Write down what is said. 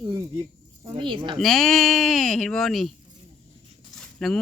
อึ่งดิบ บ่มีซ้ำ แน่ เห็นบ่นี่